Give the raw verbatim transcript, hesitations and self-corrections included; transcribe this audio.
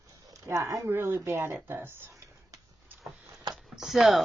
Yeah, I'm really bad at this. So.